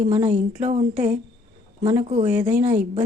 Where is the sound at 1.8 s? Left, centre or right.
Centre.